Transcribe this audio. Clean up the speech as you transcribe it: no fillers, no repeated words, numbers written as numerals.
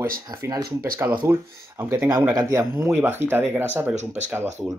Pues al final es un pescado azul, aunque tenga una cantidad muy bajita de grasa, pero es un pescado azul.